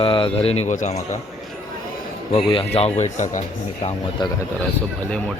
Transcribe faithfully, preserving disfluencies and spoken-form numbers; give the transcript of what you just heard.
घरी निघोचा माका. बघूया जाऊ भेटता काय आणि काम होता काय. तर असं भले मोठं.